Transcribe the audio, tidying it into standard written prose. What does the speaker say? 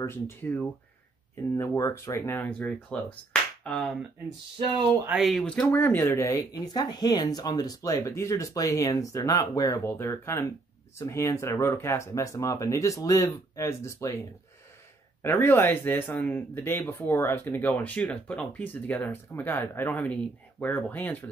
Version 2 in the works right now. He's very close. And so I was going to wear him the other day, and he's got hands on the display, but these are display hands. They're not wearable. They're kind of some hands that I rotocast. I messed them up, and they just live as display hands. And I realized this on the day before I was going to go and shoot. I was putting all the pieces together, and I was like, oh my God, I don't have any wearable hands for